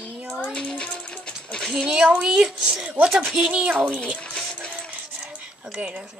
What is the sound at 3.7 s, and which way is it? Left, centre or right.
Speech, right.